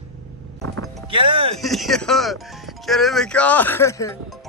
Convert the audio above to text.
Get in! Yeah, get in the car!